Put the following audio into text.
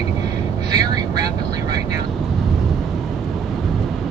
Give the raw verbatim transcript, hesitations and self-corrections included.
Very rapidly right now.